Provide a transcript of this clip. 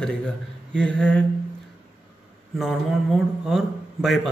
करेगा। ये है नॉर्मल मोड और बाईपास।